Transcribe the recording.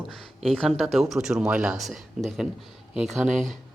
এইখানটাতেও প্রচুর ময়লা আছে, দেখেন এইখানে।